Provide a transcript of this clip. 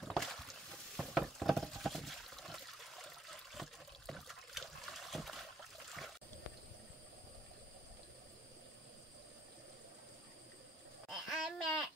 Mẹ.